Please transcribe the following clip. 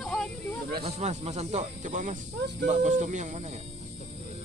Mas Anto, coba Mas. Mbak kostum yang mana ya?